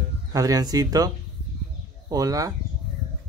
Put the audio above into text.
Adriancito, hola.